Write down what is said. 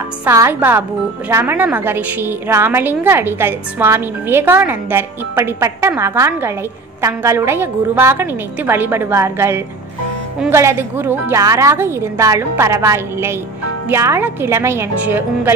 சாய்பாபு, ரமண மகரிஷி, ராமலிங்க அடிகள், சுவாமி விவேகானந்தர் இப்படிப்பட்ட மகான்களை தங்களுடைய குருவாக நினைத்து வழிபடுவார்கள். உங்களது குரு யாராக இருந்தாலும் பரவாயில்லை. வியாழக்கிழமையன்று உங்கள்